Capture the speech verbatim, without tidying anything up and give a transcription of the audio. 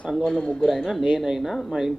సంఘంలో ముగ్గురైనా, నేనైనా, మా ఇంటి.